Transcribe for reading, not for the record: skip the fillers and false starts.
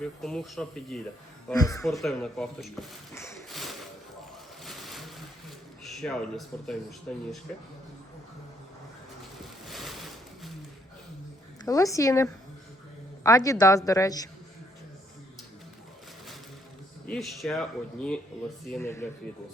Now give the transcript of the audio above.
Кому що підійде. Спортивна кофточка. Ще одні спортивні штанішки. Лосіни. Адідас, до речі. І ще одні лосіни для фітнесу.